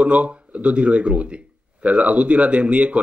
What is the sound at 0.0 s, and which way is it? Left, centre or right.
Speech, right.